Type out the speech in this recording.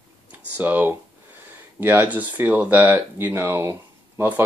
So, yeah, I just feel that, you know, motherfuckers.